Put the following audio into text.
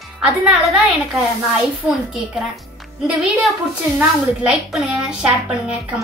அதனால தான் எனக்கு நான் ஐஃபோன் கேட்குறேன். இந்த வீடியோ பிடிச்சிருந்தா உங்களுக்கு லைக் பண்ணுங்கள், ஷேர் பண்ணுங்கள், கமெண்ட்.